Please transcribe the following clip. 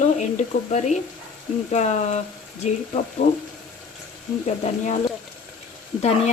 ఎండు కొబ్బరి, ఇంకా జీడిపప్పు, ఇంకా ధనియాలు.